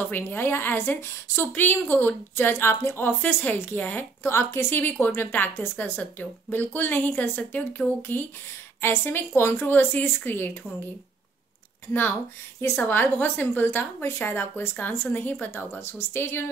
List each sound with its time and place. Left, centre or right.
0.0 s a woman's voice: left
4.3 s a woman's voice: left
12.5 s a woman's voice: left